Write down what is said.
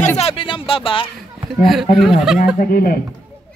Sabi ng baba. Kanino, pinasa gilid.